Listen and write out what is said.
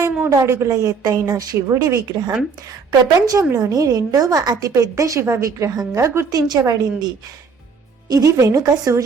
3 అడుగుల ఎత్తైన శివుడి విగ్రహం ప్రపంచంలోని రెండవ అతిపెద్ద శివ విగ్రహంగా గుర్తించబడింది. ఇది వెనుక సూర్య.